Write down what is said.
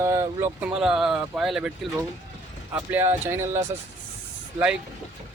Blog तुम्हाला पाहायला भेटतील भाऊ. आपल्या चॅनलला लाईक.